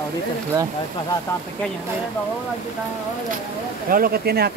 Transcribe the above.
Ahorita, la vez pasada estaban pequeñas, mire. Pero lo que tiene acá.